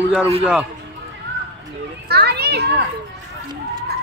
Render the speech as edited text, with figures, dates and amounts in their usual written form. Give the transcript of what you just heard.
रुक जा, रुक जा।